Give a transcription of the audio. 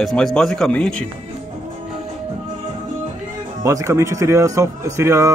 Mas basicamente seria